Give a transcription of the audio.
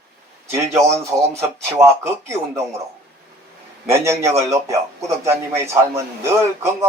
질 좋은 소금 섭취와 걷기 운동으로 면역력을 높여 구독자님의 삶은 늘 건강.